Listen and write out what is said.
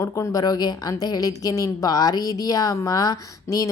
ನೋಡ್ಕೊಂಡು ಬರೋಗೆ ಅಂತ ಹೇಳಿದ್ಕೆ, ನೀನು ಭಾರಿ ಇದೆಯಾ ಅಮ್ಮ ನೀನು.